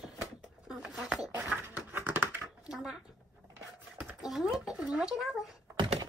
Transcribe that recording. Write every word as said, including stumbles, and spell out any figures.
I don't think y'all can see it, but don't bop. It ain't worth it. It ain't worth your dollar.